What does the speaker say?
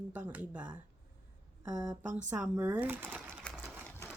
Pang iba. Pang summer.